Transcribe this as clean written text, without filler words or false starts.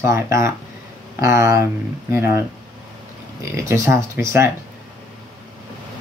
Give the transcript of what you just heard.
Like that. You know, it just has to be said.